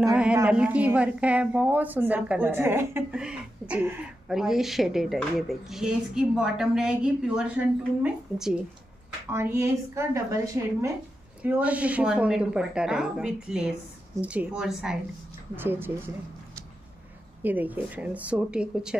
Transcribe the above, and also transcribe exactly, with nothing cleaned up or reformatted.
है, नलकी वर्क है, बहुत सुंदर कलर है जी। और ये शेडेड है, ये देखिए। ये इसकी बॉटम रहेगी प्योर शंटून में जी। और ये इसका डबल शेड में प्योर शिफॉन में दुपट्टा रहेगा with less ji, four side. जी जी जी। ये देखिए फ्रेंड्स, सूट ये कुछ।